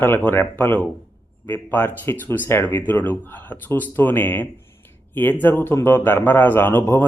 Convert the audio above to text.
రెప్పలు విప్పార్చి చూశాడు విదురుడు. అలా చూస్తూనే ఏం జరుగుతుందో ధర్మరాజు అనుభవం.